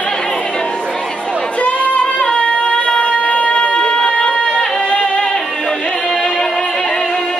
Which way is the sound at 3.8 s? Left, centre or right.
Centre.